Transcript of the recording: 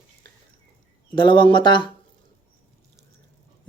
Dalawang mata.